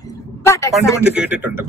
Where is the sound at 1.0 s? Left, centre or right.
Centre.